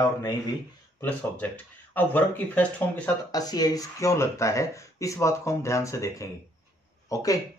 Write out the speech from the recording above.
और नहीं भी प्लस ऑब्जेक्ट। अब वर्ब की फर्स्ट फॉर्म के साथ S या ईएस क्यों लगता है, इस बात को हम ध्यान से देखेंगे। ओके।